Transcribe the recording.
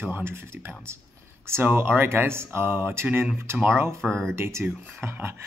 To 150 pounds. So, all right, guys, tune in tomorrow for day 2.